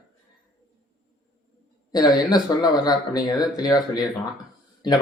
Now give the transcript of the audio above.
இதில் என்ன சொல்ல வர்றார் அப்படிங்கிறத தெளிவாக சொல்லியிருக்கலாம். இந்த.